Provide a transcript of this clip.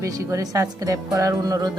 বেশি করে সাবস্ক্রাইব করার অনুরোধ।